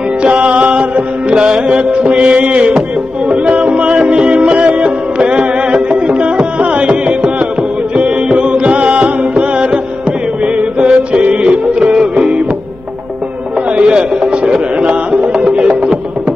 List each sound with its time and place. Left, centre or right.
0.5 s music: right
13.7 s music: right